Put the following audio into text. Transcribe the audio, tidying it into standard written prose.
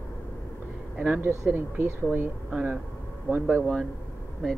And I'm just sitting peacefully on a 1x1 made.